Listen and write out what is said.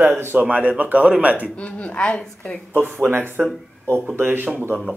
Soomaaliyeed markaa hor imaatid, Caadi iska dhig. Qof wanaagsan oo ku dayasho mudan noqo.